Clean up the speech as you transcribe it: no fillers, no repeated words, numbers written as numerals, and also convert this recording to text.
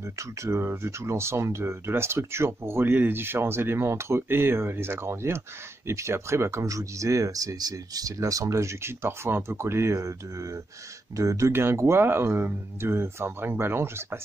De tout l'ensemble de la structure pour relier les différents éléments entre eux et les agrandir. Et puis après, bah, comme je vous disais, c'est de l'assemblage de kits, parfois un peu collé de guingois, enfin brinque-ballant, je sais pas.